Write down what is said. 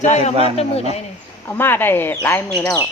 จ้อยเอามาแต่มื้อใดนี่ เอามาได้หลายมื้อแล้ว